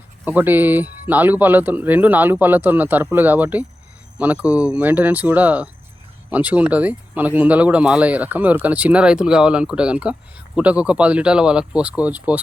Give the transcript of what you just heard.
ఒకటి 4 పళ్ళతో, రెండు 4 పళ్ళతో ఉన్న తరపులు కాబట్టి మనకు మెయింటెనెన్స్ కూడా మంచిగా ఉంటుంది. మనకు ముందర కూడా మాలయ్యే రకం. ఎవరికైనా చిన్న రైతులు కావాలనుకుంటే కనుక పూటకు ఒక 10 లీటర్ల వాళ్ళకి పోసుకోవచ్చు.